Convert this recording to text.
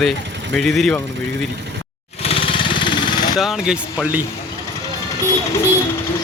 അതെ, മെഴുകുതിരി വാങ്ങുന്നു, മെഴുകുതിരി. ഇതാണ് ഗൈസ് പള്ളി.